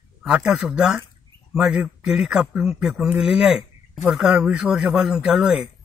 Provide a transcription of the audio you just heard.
आता सुद्धा माझी केळी कापून फेकून दिलेली आहे. प्रकार 20 वर्षापासून चालू आहे.